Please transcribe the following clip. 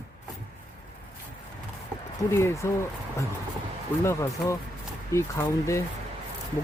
뿌리에서 올라가서 이 가운데.